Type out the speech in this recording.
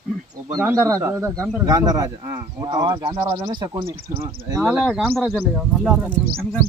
ಒಬ್ಬ ಗಾಂಧಾರರಾಜ, ಗಾಂಧಾರರಾಜ. ಗಾಂಧಾರರಾಜ, ಗಾಂಧಾರರಾಜನೇ ಶಕುನಿ. ಅಲ್ಲ, ಗಾಂಧರಾಜ ಅಲ್ಲ.